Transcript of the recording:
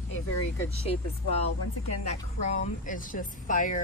A very good shape as well. Once again, that chrome is just fire.